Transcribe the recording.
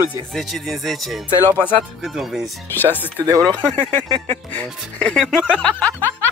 10 din 10. Ți-ai luat Passat? Cât mă vinzi? 600 de euro. Mult.